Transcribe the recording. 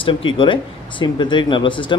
System কী করে? Sympathetic nervous system.